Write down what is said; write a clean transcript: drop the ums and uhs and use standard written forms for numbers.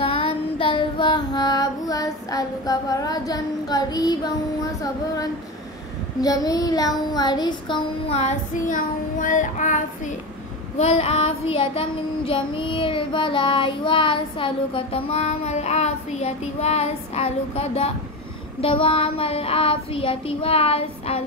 أنت الوهاب. أسألك فرجا قريبا وصبرا جميلا ورزقا واسعا والعافية من جميع البلاء، وأسألك تمام العافية وأسألك دوام العافية وأسألك.